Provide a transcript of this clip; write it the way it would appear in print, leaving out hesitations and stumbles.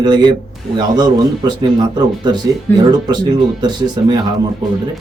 ಯಾವ್ದಾದ್ರು ಒಂದು ಪ್ರಶ್ನೆಗೆ ಮಾತ್ರ ಉತ್ತರಿಸಿ, ಎರಡು ಪ್ರಶ್ನೆಗಳು ಉತ್ತರಿಸಿ ಸಮಯ ಹಾಳು ಮಾಡ್ಕೊಬೇಡ್ರಿ.